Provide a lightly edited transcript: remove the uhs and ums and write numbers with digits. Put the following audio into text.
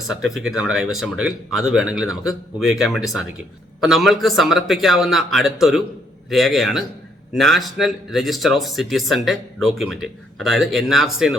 Certificate നമ്മുടെ കൈവശമുണ്ടെങ്കിൽ അത് വേണമെങ്കിൽ നമുക്ക് ഉപയോഗിക്കാൻ വേണ്ടി സാധിക്കും. അപ്പം നമ്മൾക്ക് സമർപ്പിക്കാവുന്ന അടുത്തൊരു രേഖയാണ് national register of സിറ്റിസന്റെ document, അതായത് NRC എന്ന്.